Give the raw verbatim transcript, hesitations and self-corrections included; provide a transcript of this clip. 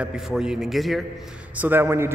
Before you even get here, so that when you do